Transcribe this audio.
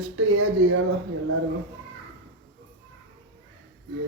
ಎಷ್ಟು ಏಜ್ ಹೇಳು ಎಲ್ಲರಿಗೂ?